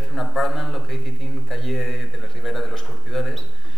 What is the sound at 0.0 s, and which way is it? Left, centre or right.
Speech, centre.